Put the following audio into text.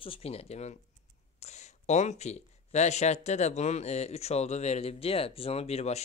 30 pi nə deyim? 10 pi. Və şərtdə də bunun 3 olduğu verilib deyə biz onu birbaşa